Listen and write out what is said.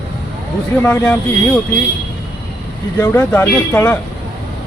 दुसरी मागणी आमची ही होती की जेवढे धार्मिक स्थळं.